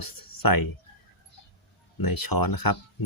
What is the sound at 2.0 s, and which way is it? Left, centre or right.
Speech, left.